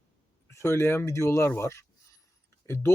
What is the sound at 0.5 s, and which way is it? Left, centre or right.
Speech, left.